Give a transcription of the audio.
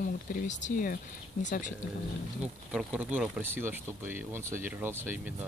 Могут перевести, не сообщить никому. Ну, прокуратура просила, чтобы он содержался именно.